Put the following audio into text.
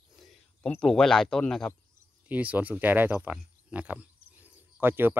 ผมปลูกไว้หลายต้นนะครับ ที่สวนสุขใจไร่ทอฝันนะครับ ก็เจอ